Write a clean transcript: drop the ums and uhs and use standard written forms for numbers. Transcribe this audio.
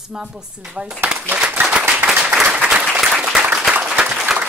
Pour Sylvain, s'il vous plaît.